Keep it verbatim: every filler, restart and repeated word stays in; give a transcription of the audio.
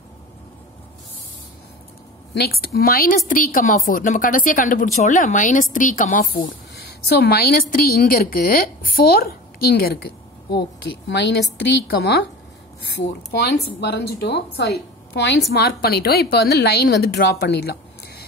Next minus three comma four நம்ம கடைசியா கண்டுபிடிச்சோம்ல minus three comma four. So minus three இங்க இருக்கு, ஃபோர் இங்க இருக்கு. Okay, minus three comma four points வரைஞ்சிட்டோம், sorry points mark பண்ணிட்டோம். இப்போ வந்து லைன் வந்து டிரா பண்ணிடலாம்.